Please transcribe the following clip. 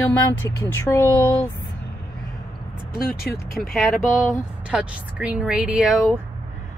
Mounted controls. It's Bluetooth compatible, touch screen radio.